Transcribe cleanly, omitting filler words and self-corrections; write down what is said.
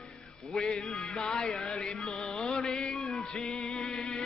With my early morning tea.